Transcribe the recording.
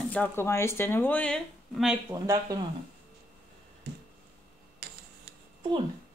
Dacă mai este nevoie, mai pun, dacă nu, nu. Pun.